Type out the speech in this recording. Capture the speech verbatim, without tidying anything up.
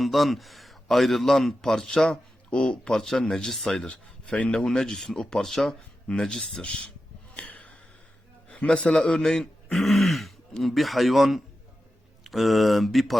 Ayrılan parça, o parça necis sayılır. Fe innehu necisun, o parça necistir. Mesela örneğin bir hayvan bir